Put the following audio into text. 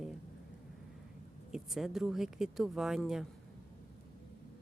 І це друге квітування.